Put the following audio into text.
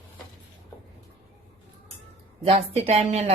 जास्ती टाइम नहीं.